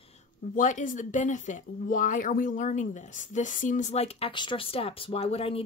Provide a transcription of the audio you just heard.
What is the benefit? Why are we learning this? This seems like extra steps. Why would I need